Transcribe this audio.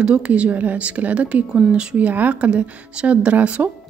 هادو كيجيو على هذا الشكل هذا، كيكون شوية عاقد شاد راسو.